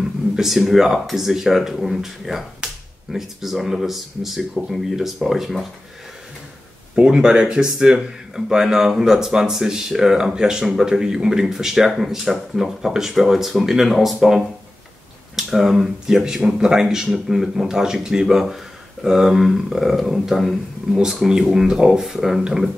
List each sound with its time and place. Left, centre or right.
0.4 s speech: centre
2.6 s a sound: centre
3.1 s speech: centre
7.0 s speech: centre